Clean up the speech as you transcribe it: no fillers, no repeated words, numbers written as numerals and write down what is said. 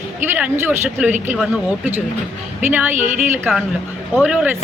ഇവർ 5 വർഷത്തിലൊരിക്കൽ വന്ന് വോട്ട് ചോദിക്കും. പിന്നെ ആ ഏരിയയിൽ കാണില്ല ഓരോ.